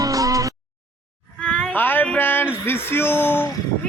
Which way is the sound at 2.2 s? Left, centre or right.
Left.